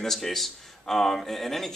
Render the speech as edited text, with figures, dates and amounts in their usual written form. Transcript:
In this case, in any